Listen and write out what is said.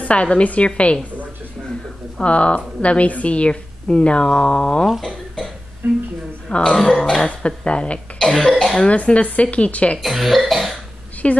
Side, let me see your face. Oh, let me see your... No. Thank you. Oh, that's pathetic. And listen to Sicky Chick. She's